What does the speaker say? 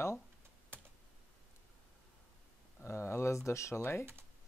L, ls-la.